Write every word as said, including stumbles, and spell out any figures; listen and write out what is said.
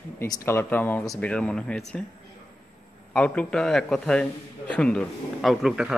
Mixed কালারটা আমার কাছে বেটার মনে হয়েছে। আউটলুকটা এক কথায় সুন্দর, আউটলুকটা খারাপ।